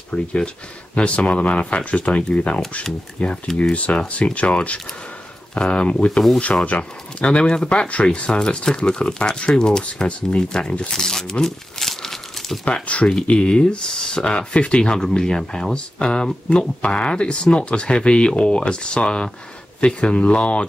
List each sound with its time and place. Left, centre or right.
0.1 s speech: left
8.3 s speech: left
10.9 s crumpling: centre
12.6 s speech: left